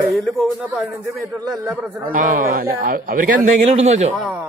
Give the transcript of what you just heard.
പോകുന്ന 15 മീറ്ററിലല്ല പ്രശ്നം. അവർക്ക് എന്തെങ്കിലും ഉണ്ടെന്ന് വെച്ചോ.